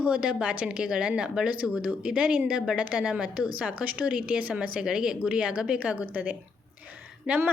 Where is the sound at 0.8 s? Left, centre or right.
Right.